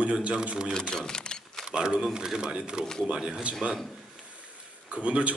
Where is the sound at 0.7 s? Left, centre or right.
Centre.